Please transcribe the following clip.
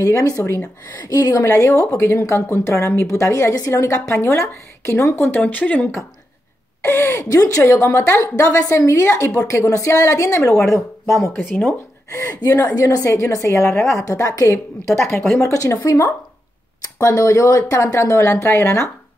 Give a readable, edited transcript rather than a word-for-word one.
Llevé a mi sobrina. Y digo, me la llevo porque yo nunca he encontrado nada en mi puta vida. Yo soy la única española que no ha encontrado un chollo nunca. Yo un chollo como tal, dos veces en mi vida, y porque conocí a la de la tienda y me lo guardó. Vamos, que si no, yo no sé ir a la rebaja. Total, que cogimos el coche y nos fuimos. Cuando yo estaba entrando en la entrada de Granada.